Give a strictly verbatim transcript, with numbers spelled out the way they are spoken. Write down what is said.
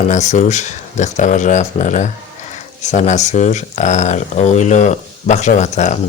চানাচুর দেখতে পাররা আপনারা, চানাচুর আর ও হইল বাখরা ভাতা।